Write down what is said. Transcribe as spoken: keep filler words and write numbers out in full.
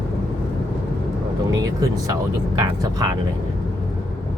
ตรงนี้ก็ขึ้นเสาอยู่กลางสะพานเลยนะ